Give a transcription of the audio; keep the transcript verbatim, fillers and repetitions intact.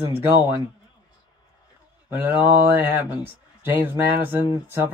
Going. But it all it happens. James Madison suffered.